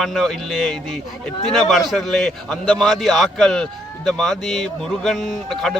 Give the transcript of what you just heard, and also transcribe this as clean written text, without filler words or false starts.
இல்லை. இது எத்தனை வருஷத்துல அந்த மாதிரி ஆக்கள் இந்த மாதிரி முருகன்.